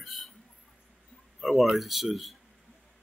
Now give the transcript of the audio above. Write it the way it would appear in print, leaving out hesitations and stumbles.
Otherwise, it says.